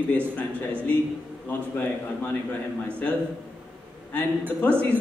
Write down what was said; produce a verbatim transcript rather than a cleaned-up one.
Based franchise league launched by Armaan Ebrahim, myself. And the first season